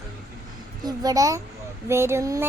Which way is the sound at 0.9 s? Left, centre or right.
Centre.